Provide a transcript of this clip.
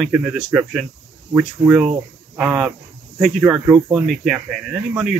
Link in the description, which will take you to our GoFundMe campaign. And any money you